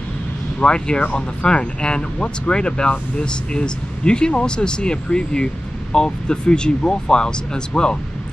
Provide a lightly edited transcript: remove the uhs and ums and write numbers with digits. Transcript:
right here on the phone. And what's great about this is you can also see a preview of the Fuji RAW files as well.